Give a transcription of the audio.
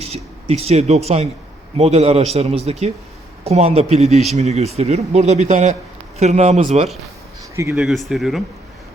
XC90 model araçlarımızdaki kumanda pili değişimini gösteriyorum. Burada bir tane tırnağımız var. Şu şekilde gösteriyorum.